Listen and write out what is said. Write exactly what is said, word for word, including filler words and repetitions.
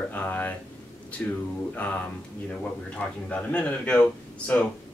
Uh, to um, you know what we were talking about a minute ago. So.